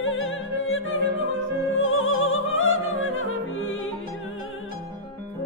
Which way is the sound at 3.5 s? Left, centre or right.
Left.